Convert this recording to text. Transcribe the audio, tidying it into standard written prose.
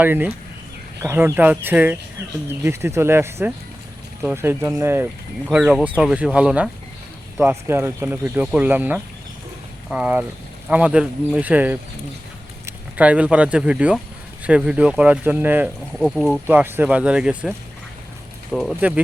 পারিনি, কারণটা হচ্ছে বৃষ্টি চলে আসছে, তো সেই জন্যে ঘরের অবস্থাও বেশি ভালো না, তো আজকে আর ওই জন্য ভিডিও করলাম না। আর আমাদের এসে ট্রাইবেল পাড়ার যে ভিডিও, সে ভিডিও করার জন্যে অপু তো আসছে, বাজারে গেছে, তো যে।